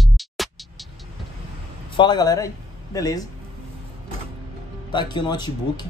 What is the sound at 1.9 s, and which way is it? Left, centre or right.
Speech, centre.